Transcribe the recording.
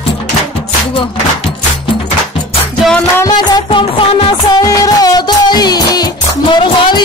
بگو. جانان اگر کم خانه سری را داری، مرغابی.